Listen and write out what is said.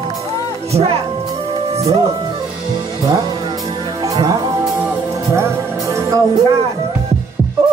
Trap. Trap. Trap. Trap. Oh God.